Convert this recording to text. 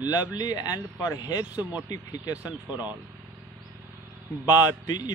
Lovely and perhaps mortification for all. बात।